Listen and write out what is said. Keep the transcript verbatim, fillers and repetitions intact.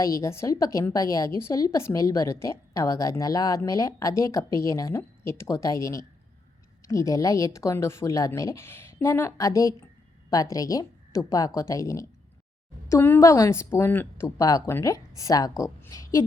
ಈಗ ಸ್ವಲ್ಪ ಕೆಂಪಾಗಿ ಆಗಿ ಸ್ವಲ್ಪ ಸ್ಮೆಲ್ ಬರುತ್ತೆ. ಆವಾಗ ಅದನ್ನೆಲ್ಲ ಆದಮೇಲೆ ಅದೇ ಕಪ್ಪಿಗೆ ನಾನು ಎತ್ಕೋತಾ ಇದ್ದೀನಿ. ಇದೆಲ್ಲ ಎತ್ಕೊಂಡು ಫುಲ್ ಆದಮೇಲೆ ನಾನು ಅದೇ ಪಾತ್ರೆಗೆ ತುಪ್ಪ ಹಾಕೋತಾ ಇದ್ದೀನಿ. ತುಂಬ ಒಂದು ಸ್ಪೂನ್ ತುಪ್ಪ ಹಾಕ್ಕೊಂಡ್ರೆ ಸಾಕು. ಇದು.